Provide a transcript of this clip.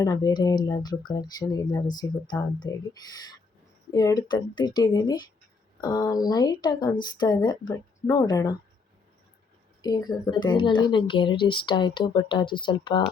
ಬೇರೆ ಎಲ್ಲಾದರೂ ಕಲೆಕ್ಷನ್ ಏನಾದ್ರು ಸಿಗುತ್ತಾ ಅಂತೇಳಿ ಎರಡು ತೆಗ್ದಿಟ್ಟಿದ್ದೀನಿ. ಲೈಟಾಗಿ ಅನಿಸ್ತಾ ಇದೆ, ಬಟ್ ನೋಡೋಣ ಹೇಗಾಗುತ್ತೆ. ಅದರಲ್ಲಿ ನನಗೆ ಎರಡು ಇಷ್ಟ ಆಯಿತು, ಬಟ್ ಅದು ಸ್ವಲ್ಪ.